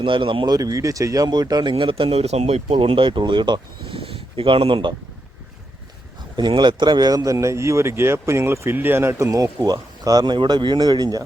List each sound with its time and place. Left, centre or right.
0.0 s speech: right
0.5 s speech: right
6.3 s speech: right
7.3 s speech: right
9.2 s speech: right
10.3 s speech: right